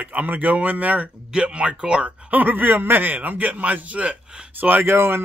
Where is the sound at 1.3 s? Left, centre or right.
Right.